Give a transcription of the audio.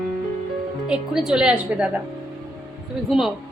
এক্ষুনি চলে আসবে দাদা, তুমি ঘুমাও।